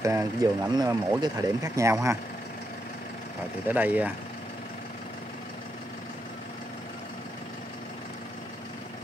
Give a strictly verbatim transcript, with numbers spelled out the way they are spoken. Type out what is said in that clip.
Vườn ảnh mỗi cái thời điểm khác nhau ha. Rồi thì tới đây.